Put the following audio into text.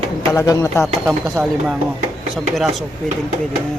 Kung talagang natatakam ka sa alimango, isang piraso, pwedeng pwede na.